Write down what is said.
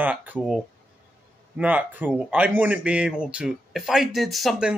Not cool. Not cool. I wouldn't be able to... If I did something